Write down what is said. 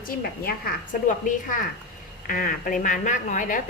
จิ้มแบบนี้ค่ะ สะดวกดีค่ะ ปริมาณมากน้อยแล้ว